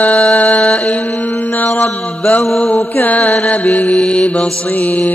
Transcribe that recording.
إن ربه كان به بصيرا.